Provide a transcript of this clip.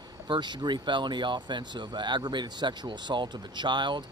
First degree felony offense of aggravated sexual assault of a child.